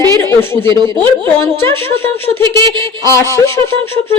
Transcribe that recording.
ওষুধের ওপর 50% থেকে 80%।